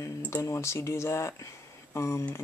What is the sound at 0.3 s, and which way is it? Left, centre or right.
Speech, left.